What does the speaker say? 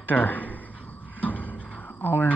All